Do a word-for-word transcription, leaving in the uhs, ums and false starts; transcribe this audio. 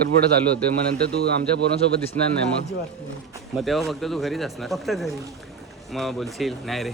साखरपुडा चालू होते, मग नंतर तू आमच्या पोरांसोबत दिसणार नाही मग. अजिबात नाही. मग तेव्हा फक्त तू घरीच असणार? फक्त घरी. मग बोलशील नाही रे.